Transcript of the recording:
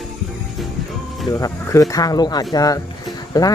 ดูครับ คือทางลงอาจจะลาด